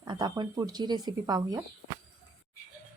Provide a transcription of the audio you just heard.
आता आपण पुढची रेसिपी पाहूया.